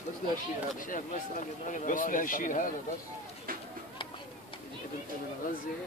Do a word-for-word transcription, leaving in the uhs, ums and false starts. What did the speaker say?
بس لهالشيء هذا، بس بس لهالشيء هذا بس. ابن ابن غزة.